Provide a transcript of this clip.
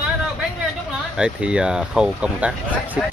Đấy thì khâu công tác sắp xếp.